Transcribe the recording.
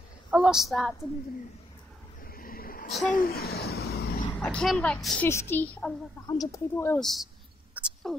I lost that. Didn't even. I came like 50 out of like 100 people. It was.